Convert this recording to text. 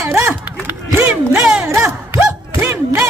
힘내라! 힘내라!